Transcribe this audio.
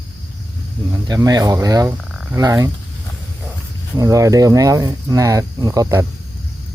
มันจะไม่ออกแล้วข้างล่างนี้ รอยเดิมนะครับหน้ามันก็ตัด